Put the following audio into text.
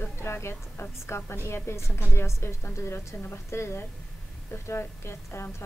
Uppdraget att skapa en elbil som kan drivas utan dyra och tunga batterier. Uppdraget är antaget.